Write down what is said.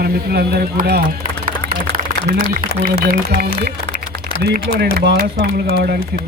మిత్రులందరికీ కూడా విన్నవించుకోవడం జరుగుతూ ఉంది. దీంట్లో నేను భాగస్వాములు కావడానికి సిద్ధ.